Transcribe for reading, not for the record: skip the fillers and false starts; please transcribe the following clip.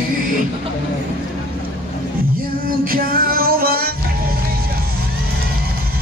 Yang kau.